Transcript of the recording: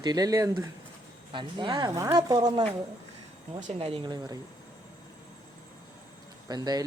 പറ്റില്ലല്ലേ എന്ത്? വാ തുറന്ന മോശം കാര്യങ്ങളെ പറയും. അപ്പം എന്തായാലും.